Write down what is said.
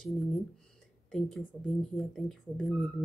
Tuning in. Thank you for being here. Thank you for being with me.